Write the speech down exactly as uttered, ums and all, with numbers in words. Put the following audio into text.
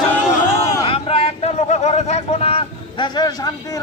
আমরা একটা লোক ঘরে থাকবো না, দেশের শান্তি।